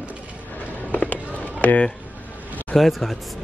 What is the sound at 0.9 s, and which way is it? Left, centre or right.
Run, left.